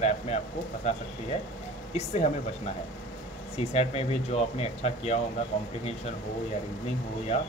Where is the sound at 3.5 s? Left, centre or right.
Left.